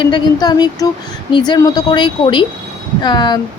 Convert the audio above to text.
এটা কিন্তু আমি একটু নিজের মতো করেই করি।